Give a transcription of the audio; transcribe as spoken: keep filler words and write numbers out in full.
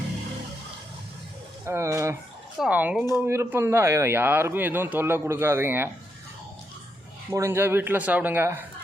So அவங்கவுங்க விருப்பம்தான். யாருக்கும் எதுவும் தொல்லை கொடுக்காதீங்க. முடிஞ்சால் வீட்டில் சாப்பிடுங்க.